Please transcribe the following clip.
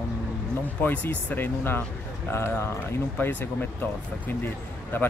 Non può esistere in un paese come Tolfa, quindi da parte